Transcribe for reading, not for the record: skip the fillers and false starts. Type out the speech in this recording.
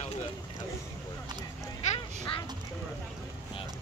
How the thing works.